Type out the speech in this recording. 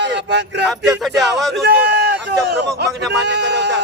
आमच्यासाठी आवाज उठवून आमच्या प्रमुख मागण्या मान्य कराव्या.